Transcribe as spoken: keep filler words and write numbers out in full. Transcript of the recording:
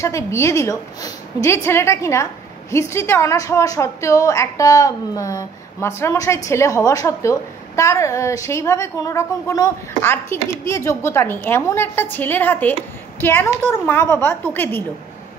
সাথে বিয়ে দিল, যে ছেলেটা কিনা হিস্ট্রিতে অনার্স হওয়া সত্ত্বেও, একটা মাস্টারমশাই ছেলে হওয়া সত্ত্বেও তার সেইভাবে কোনো রকম কোনো আর্থিক দিক দিয়ে যোগ্যতা নেই, এমন একটা ছেলের হাতে কেন তোর মা বাবা তোকে দিল?